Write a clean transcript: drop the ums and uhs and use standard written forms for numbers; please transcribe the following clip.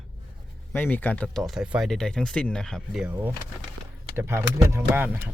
ไม่มีการตัดต่อสายไฟใด ๆ ทั้งสิ้นนะครับ เดี๋ยว จะพาเพื่อนๆทางบ้านนะครับ